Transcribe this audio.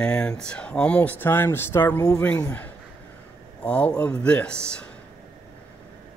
And it's almost time to start moving all of this.